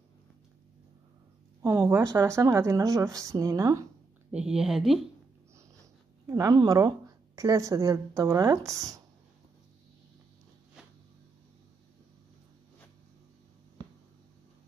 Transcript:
ومباشرة غادي نرجعوا في السنينه اللي هي هذه، نعمرو 3 ديال الدورات.